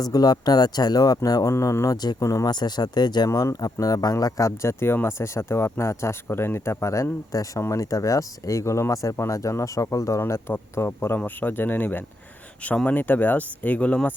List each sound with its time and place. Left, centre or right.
0.0 s speech: left
2.5 s speech: left
3.2 s speech: left; by 14.1 s centre